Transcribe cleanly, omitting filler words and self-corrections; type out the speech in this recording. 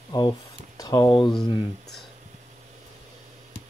Auf 1000.